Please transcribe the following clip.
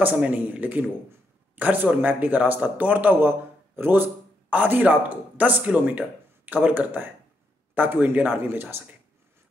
का समय नहीं है, लेकिन वो घर से और मैकडी का रास्ता दौड़ता हुआ रोज आधी रात को 10 किलोमीटर कवर करता है ताकि वो इंडियन आर्मी में जा सके।